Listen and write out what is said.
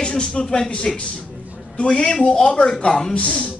Galatians 2:26. To him who overcomes,